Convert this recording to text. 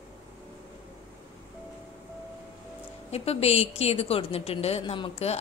ഇപ്പോൾ ബേക്ക് ചെയ്ത് കൊടുത്തിട്ടുണ്ട്. നമുക്ക്